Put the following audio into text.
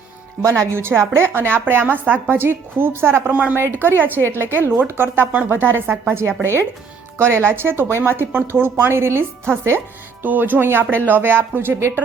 બનાવ્યું છે આપણે. અને આપણે આમાં શાકભાજી ખૂબ સારા પ્રમાણમાં એડ કર્યા છે, એટલે કે લોટ કરતાં પણ વધારે શાકભાજી આપણે એડ કરેલા છે, તો એમાંથી પણ થોડું પાણી રિલીઝ થશે. તો જો અહીંયા આપણે હવે આપણું જે બેટર